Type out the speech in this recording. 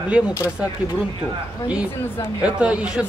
Проблему просадки грунтов. И это еще.